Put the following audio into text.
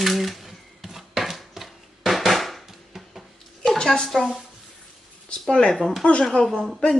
I ciasto z polewą orzechową.